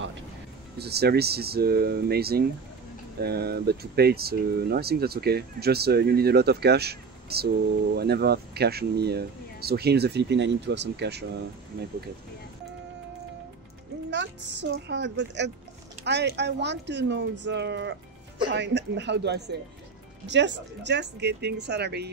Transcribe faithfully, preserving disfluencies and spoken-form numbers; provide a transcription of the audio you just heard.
The service is uh, amazing, uh, but to pay, it's uh, no, I think that's okay. Just uh, you need a lot of cash, so I never have cash on me. Uh, so here in the Philippines, I need to have some cash uh, in my pocket. Not so hard, but uh, I I want to know the kind. How do I say? Just just getting salary.